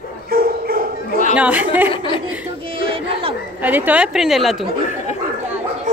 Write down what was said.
No. Ha detto che non la vuole. Ha detto vai a prenderla tu.